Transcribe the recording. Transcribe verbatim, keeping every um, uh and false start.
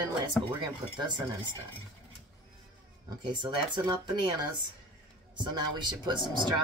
In last, but we're gonna put this in instead. Okay, so that's enough bananas. So now we should put some strawberries.